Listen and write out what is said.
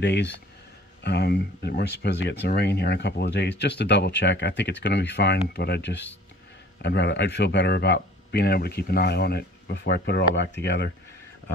Days. We're supposed to get some rain here in a couple of days, just to double check. I think it's going to be fine, but I'd feel better about being able to keep an eye on it before I put it all back together.